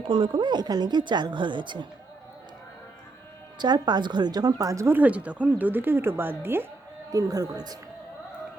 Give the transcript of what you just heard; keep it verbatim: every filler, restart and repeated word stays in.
কমে কমে এখানে গিয়ে চার ঘর হয়েছে, চার পাঁচ ঘর। যখন পাঁচ ঘর হয়েছে তখন দুদিকে দুটো বাদ দিয়ে তিন ঘর করেছি।